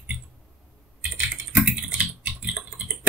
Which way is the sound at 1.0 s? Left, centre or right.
Right.